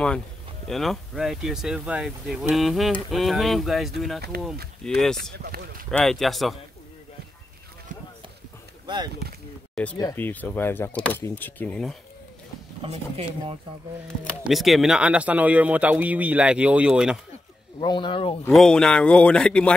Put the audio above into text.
Man, you know? Right here, say vibes there. What are you guys doing at home? Yes. Right, yes, sir. Yes, my peeps, so vibes are cut up in chicken, you know. Miss K, me not understand how your mouth a wee wee like yo yo, you know. Round and round. Round and round like the